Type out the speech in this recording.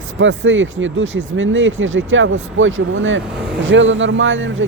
Спаси їхні душі, зміни їхнє життя, Господь, щоб вони жили нормальним життям.